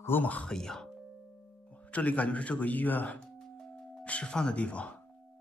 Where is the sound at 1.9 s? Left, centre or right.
Left.